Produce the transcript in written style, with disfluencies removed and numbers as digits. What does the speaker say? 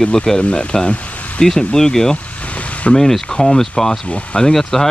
Good look at him that time. Decent bluegill. Remain as calm as possible. I think that's the high.